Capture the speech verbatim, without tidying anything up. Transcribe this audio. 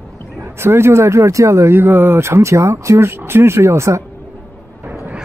所以就在这儿建了一个城墙，军军事要塞。